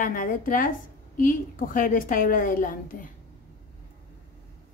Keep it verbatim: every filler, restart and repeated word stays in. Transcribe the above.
Lana detrás y coger esta hebra de adelante.